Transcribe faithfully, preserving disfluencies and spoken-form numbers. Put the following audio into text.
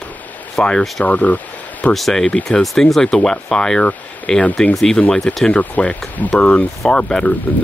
fire starter per se, because things like the Wet Fire and things even like the Tinder Quick burn far better than